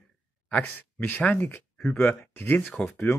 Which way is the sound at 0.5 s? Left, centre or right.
Left.